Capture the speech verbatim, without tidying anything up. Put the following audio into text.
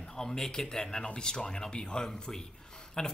I'll make it then, and I'll be strong, and I'll be home free. And of